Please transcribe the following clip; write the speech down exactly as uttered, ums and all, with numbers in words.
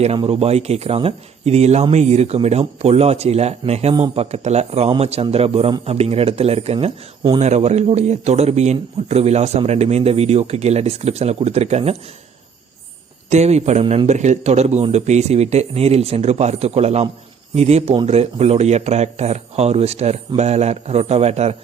ரூபாய் கேட்குறாங்க. இது எல்லாமே இருக்கும் இடம் பொள்ளாச்சியில் நெகமம் பக்கத்தில் ராமச்சந்திரபுரம் அப்படிங்கிற இடத்துல இருக்குங்க. ஓனர் அவர்களுடைய தொடர்பு எண் மற்றும் விலாசம் ரெண்டுமே இந்த வீடியோக்கு கீழே டிஸ்கிரிப்ஷனில் கொடுத்துருக்காங்க. தேவைப்படும் நண்பர்கள் தொடர்பு கொண்டு பேசிவிட்டு நேரில் சென்று பார்த்து கொள்ளலாம். இதே போன்று உங்களுடைய tractor, harvester, baler, rotavator.